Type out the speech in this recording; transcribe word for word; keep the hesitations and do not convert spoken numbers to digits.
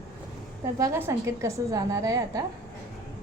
तर बघा संकेत कसं जाणार आहे आता.